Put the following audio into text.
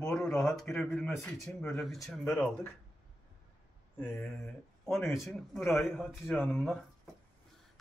Boru rahat girebilmesi için böyle bir çember aldık. Onun için burayı Hatice Hanım'la.